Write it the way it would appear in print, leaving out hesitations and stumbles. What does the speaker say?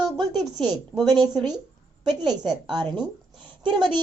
Kuldeep chat Bhuvaneswari fertiliser Arani, Thirumathi.